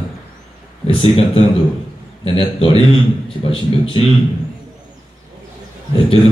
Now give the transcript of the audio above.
Comecei cantando Neneto Dorinho, Sebastião Miltinho, Pedro.